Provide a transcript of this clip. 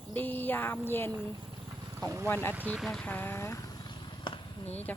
ดียามเย็น ของวันอาทิตย์นะคะ นี้จะ